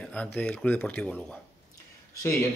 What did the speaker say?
Ante el Club Deportivo Lugo. Sí, yo.